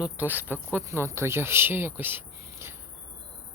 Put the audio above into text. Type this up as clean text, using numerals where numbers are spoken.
То спекотно, то я ще якось.